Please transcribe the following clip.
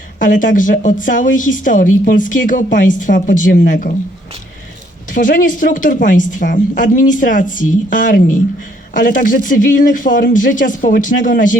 Ale także o całej historii polskiego państwa podziemnego. Tworzenie struktur państwa, administracji, armii, ale także cywilnych form życia społecznego na ziemi.